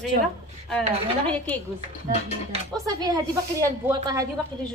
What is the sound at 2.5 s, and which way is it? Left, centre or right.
Speech, centre.